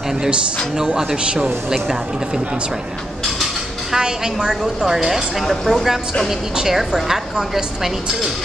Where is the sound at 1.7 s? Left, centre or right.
Centre.